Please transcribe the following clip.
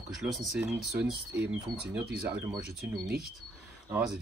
Geschlossen sind, sonst eben funktioniert diese automatische Zündung nicht. Also